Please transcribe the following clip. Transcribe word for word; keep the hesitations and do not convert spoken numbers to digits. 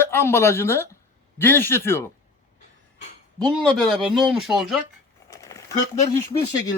Ambalajını genişletiyorum. Bununla beraber ne olmuş olacak? Kökler hiçbir şekilde